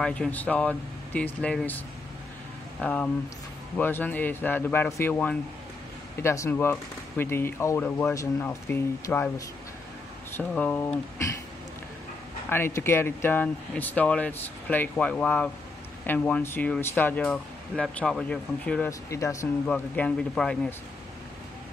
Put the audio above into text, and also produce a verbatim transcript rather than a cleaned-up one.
To install this latest um, version is that the Battlefield one, it doesn't work with the older version of the drivers. So I need to get it done, install it, play quite well, and once you restart your laptop or your computers, it doesn't work again with the brightness.